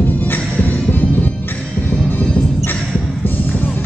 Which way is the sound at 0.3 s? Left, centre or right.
Left.